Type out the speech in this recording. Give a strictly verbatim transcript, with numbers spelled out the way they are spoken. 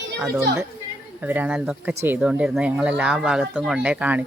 അതുകൊണ്ട് അവരാണ് അതൊക്കെ ചെയ്തുകൊണ്ടിരുന്നത്. ഞങ്ങളെല്ലാ ഭാഗത്തും കൊണ്ടേ കാണി.